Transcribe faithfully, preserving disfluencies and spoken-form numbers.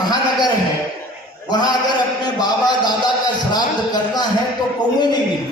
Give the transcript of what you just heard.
महानगर है, वहां अगर अपने बाबा दादा का श्राद्ध करना है तो कौवे नहीं मिलते।